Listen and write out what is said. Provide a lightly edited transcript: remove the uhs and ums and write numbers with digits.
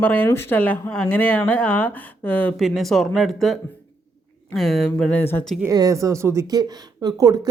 പറയാനും ഇഷ്ടമല്ല. അങ്ങനെയാണ് ആ പിന്നെ സ്വർണ്ണം എടുത്ത് പിന്നെ സച്ചിക്ക് സുധിക്ക് കൊടുക്കുക.